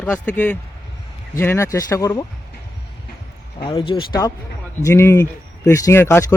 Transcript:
কাছ থেকে জেনে নেওয়ার চেষ্টা করব। আর ওই যে স্টাফ যিনি পেস্টিংয়ের কাজ।